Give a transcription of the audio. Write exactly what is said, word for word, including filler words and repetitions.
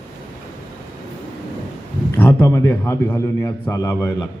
हातामध्ये हात घालून या चालावं लागतं.